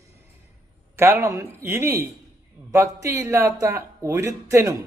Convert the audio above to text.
കാരണം ഇനി ഭക്തിയില്ലാത്ത ഒരുത്തനും.